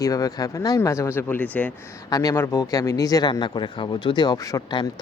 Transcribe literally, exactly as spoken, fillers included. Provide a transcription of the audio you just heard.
কীভাবে খাবেন? আমি মাঝে মাঝে বলি যে আমি আমার বউকে আমি নিজে রান্না করে খাওয়াবো যদি অবসর টাইম।